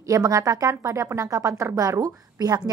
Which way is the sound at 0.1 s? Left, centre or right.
Right.